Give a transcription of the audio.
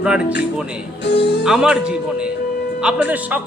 আপনার জীবনে, আমার জীবনে, আপনাদের সকল।